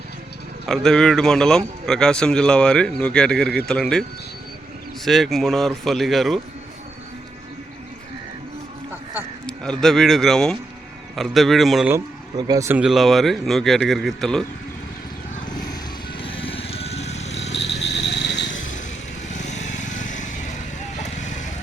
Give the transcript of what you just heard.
అర్ధవీడు మండలం, ప్రకాశం జిల్లా వారి న్యూ కేటగిరీ గిత్తలండి. షేక్ మునార్ఫ్ అలీ గారు, అర్ధవీడు గ్రామం, అర్ధవీడు మండలం, ప్రకాశం జిల్లా వారి న్యూ కేటగిరీ గిత్తలు.